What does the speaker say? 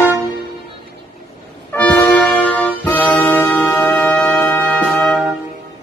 (no speech)